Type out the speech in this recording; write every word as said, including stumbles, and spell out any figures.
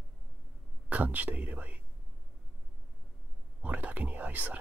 感じていればいい。俺だけに愛され。